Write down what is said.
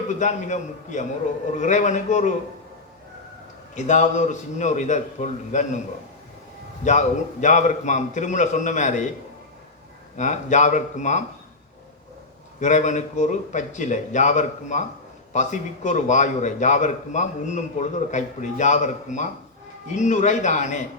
தான் மிக முக்கியம். ஒரு ஒரு இறைவனுக்கு ஒரு ஏதாவது ஒரு சின்ன ஒரு இதை சொல்லுங்க. ஜாவர்க்குமாம் திருமூலர் சொன்ன மாதிரி, ஜாவர்க்குமாம் இறைவனுக்கு ஒரு பச்சிலை, ஜாவர்க்குமாம் பசிவிக்கு ஒரு வாயுரை, ஜாவர்க்குமாம் உண்ணும் பொழுது ஒரு கைப்பிடி, ஜாவர்க்குமாம் இன்னுரை தானே.